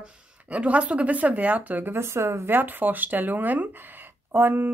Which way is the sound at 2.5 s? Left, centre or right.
Right.